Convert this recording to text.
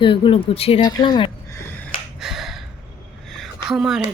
তো এগুলো গুছিয়ে রাখলাম। আর আমার।